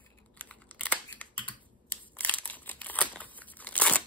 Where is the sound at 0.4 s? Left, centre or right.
Centre.